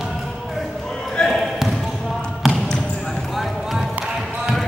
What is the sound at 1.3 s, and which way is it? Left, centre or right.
Basketball bounce, centre.